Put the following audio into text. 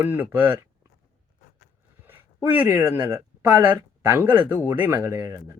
1 பேர் உயிரிழந்தனர். பலர் தங்களது உடைமைகளை இழந்தனர்.